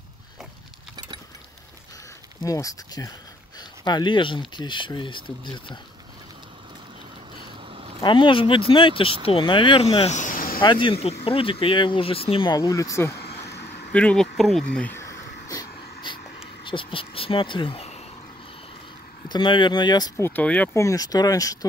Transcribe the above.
Мостки. А, леженки еще есть тут где-то. А может быть, знаете что? Наверное, один тут прудик, и я его уже снимал. Улица, переулок Прудный. Сейчас посмотрю. Это, наверное, я спутал. Я помню, что раньше тут